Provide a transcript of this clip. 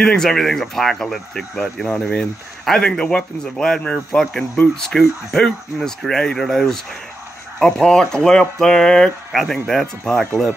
He thinks everything's apocalyptic, but you know what I mean? I think the weapons of Vladimir fucking Boot Scoot Putin has created is apocalyptic. I think that's apocalyptic.